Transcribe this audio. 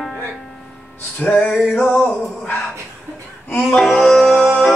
State of mind.